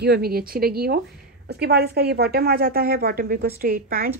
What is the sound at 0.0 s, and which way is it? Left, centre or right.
A woman's voice, right.